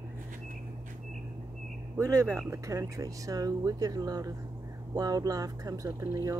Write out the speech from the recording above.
We live out in the country, so we get a lot of wildlife comes up in the yard.